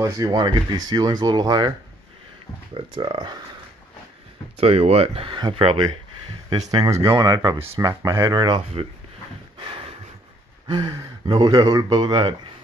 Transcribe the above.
Unless you want to get these ceilings a little higher. But tell you what, this thing was going, I'd probably smack my head right off of it. No doubt about that.